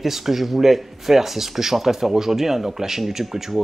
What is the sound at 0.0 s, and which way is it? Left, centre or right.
Speech, centre.